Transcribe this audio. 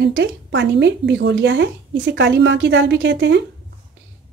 घंटे पानी में भिगो लिया है। इसे काली माँ की दाल भी कहते हैं।